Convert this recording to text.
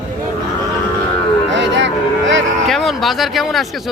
কেমন বাজার কেমন আজকে?